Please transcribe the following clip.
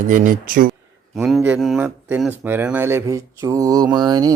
ജനിച്ചു. മുൻജന്മത്തിൻ സ്മരണ ലഭിച്ചു. മാനി.